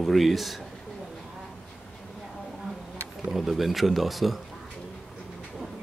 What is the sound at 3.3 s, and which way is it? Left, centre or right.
Speech, centre.